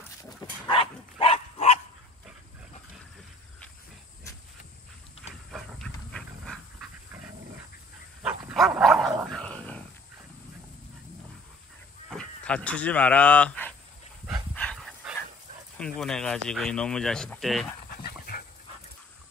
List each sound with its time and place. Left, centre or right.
0.2 s dog: left
5.5 s dog: centre
8.2 s dog: centre
12.1 s speech: centre
14.5 s dog: centre
15.8 s speech: centre
17.8 s dog: left